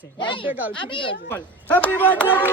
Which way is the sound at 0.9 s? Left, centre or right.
Centre.